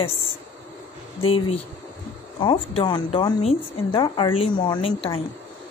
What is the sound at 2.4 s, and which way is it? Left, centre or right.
A woman's voice, left.